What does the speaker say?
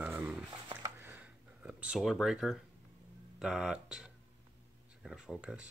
Solar breaker that is going to focus.